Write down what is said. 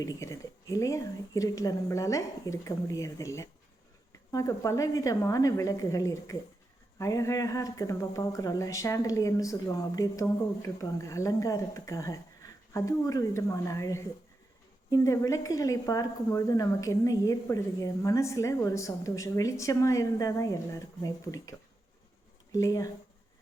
விடுகிறது இல்லையா? இருட்டில் நம்மளால் இருக்க முடியறதில்லை. ஆக பலவிதமான விளக்குகள் இருக்குது. அழகழகாக இருக்குது. நம்ம பார்க்குறோம்ல, ஷாண்டலியர்னு சொல்லுவாங்க, அப்படியே தொங்க விட்டுருப்பாங்க அலங்காரத்துக்காக. அது ஒரு விதமான அழகு. இந்த விளக்குகளை பார்க்கும்பொழுது நமக்கு என்ன ஏற்படுது? மனசில் ஒரு சந்தோஷம். வெளிச்சமாக இருந்தால் தான் எல்லாருக்குமே பிடிக்கும் இல்லையா?